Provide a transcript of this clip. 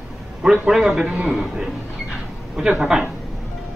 これがベルヌーの製品。こちら高いんです。